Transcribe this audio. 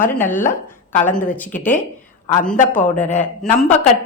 மாதிரி நல்லா கலந்து வச்சுக்கிட்டு அந்த பவுடரை நம்ம கட்